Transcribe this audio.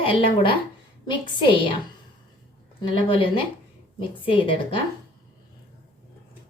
എല്ലാം കൂടെ മിക്സ് ചെയ്യാം. നല്ലപോലെ ഒന്ന് മിക്സ് ചെയ്തെടുക്കാം.